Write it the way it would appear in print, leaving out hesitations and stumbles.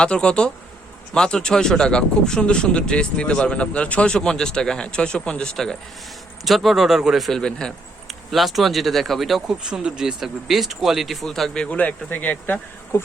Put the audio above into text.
মাত্র কত? মাত্র 600 টাকা। খুব সুন্দর সুন্দর ড্রেস নিতে পারবেন আপনারা 650 টাকা। হ্যাঁ, 650 টাকায় ঝটপট অর্ডার করে ফেলবেন। হ্যাঁ, লাস্ট ওয়ান যেটা দেখাবো, এটাও খুব সুন্দর ড্রেস থাকবে, best quality full থাকবে এগুলো, একটা থেকে একটা খুব।